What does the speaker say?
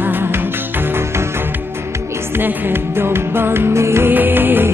Hisz neked dobban még.